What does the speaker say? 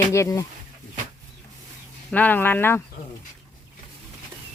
เย็นๆนี่ เนาะน้องรันเนาะ